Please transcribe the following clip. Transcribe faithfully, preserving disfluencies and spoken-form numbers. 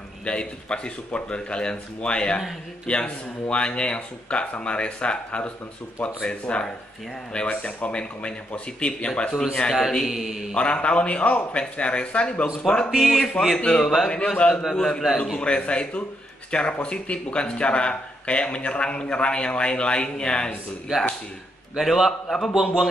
Dan itu pasti support dari kalian semua ya. Nah, gitu yang dia. Semuanya yang suka sama Ressa harus mensupport Ressa Support, yes. lewat yang komen-komen yang positif yang Betul pastinya. Sekali. Jadi orang tahu nih, oh, fansnya Ressa nih bagus, Sportif bagus, gitu, komennya bagus, bla, bla, bla, bagus, gitu. Dukung gitu. Ressa itu secara positif, bukan secara kayak menyerang-menyerang yang lain-lainnya gitu. Gak, Itu sih. Gak ada apa, buang-buang.